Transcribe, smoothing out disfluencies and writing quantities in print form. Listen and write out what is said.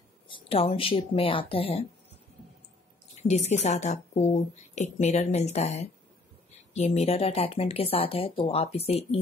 Round shape में आता है, जिसके साथ आपको एक मिरर मिलता है। ये मिरर अटैचमेंट के साथ है, तो आप इसे।